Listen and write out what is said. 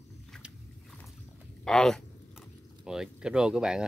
Rồi cá rô các bạn ơi.